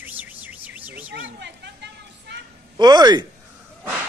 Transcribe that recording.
Oi!